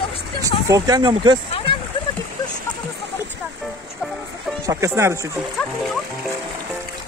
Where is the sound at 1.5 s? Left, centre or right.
Left.